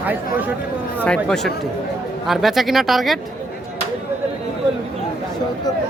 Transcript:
60-65। আর বেচা কিনা টার্গেট?